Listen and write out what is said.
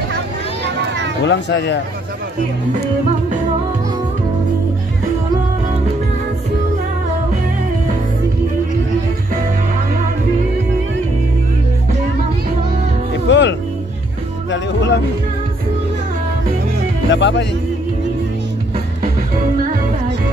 Ulang saja. Ipul, sekali ulang. Ndak apa-apa ji.